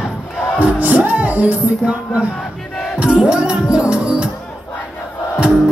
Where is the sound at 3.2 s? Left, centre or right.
Centre.